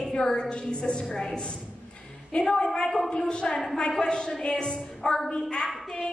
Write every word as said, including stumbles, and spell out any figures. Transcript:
Savior, Jesus Christ. You know, in my conclusion, my question is, are we acting